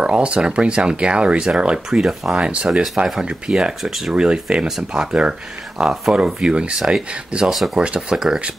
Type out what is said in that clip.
Also, and it brings down galleries that are like predefined. So there's 500px, which is a really famous and popular photo viewing site. There's also, of course, the Flickr.